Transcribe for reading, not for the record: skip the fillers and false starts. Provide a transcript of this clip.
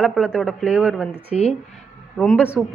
வாழைப்பழத்தோட flavour வந்துச்சு. ரொம்ப super.